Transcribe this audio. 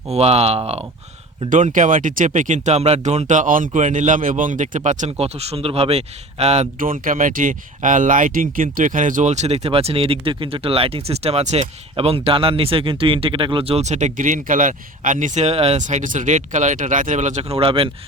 Wow, drone ক্যামেরাটি চেপে কিন্তু আমরা ড্রোনটা অন করে নিলাম এবং দেখতে পাচ্ছেন কত সুন্দরভাবে ড্রোন ক্যামেরাটি লাইটিং কিন্তু এখানে জ্বলছে। দেখতে পাচ্ছেন এদিক দিয়ে কিন্তু একটা লাইটিং সিস্টেম আছে এবং ডানার নিচে কিন্তু ইন্ডিকেটারগুলো জ্বলছে, এটা গ্রিন কালার আর নিচে সাইড হচ্ছে রেড কালার। এটা রাতের বেলা যখন উড়াবেন।